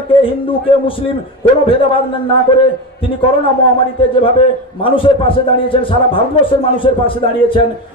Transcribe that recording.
কে হিন্দু কে মুসলিম কোনো ভেদাভেদ না করে তিনি করোনা মহামারীতে যেভাবে মানুষের পাশে দাঁড়িয়েছেন, সারা ভারতবর্ষের মানুষের পাশে দাঁড়িয়েছেন।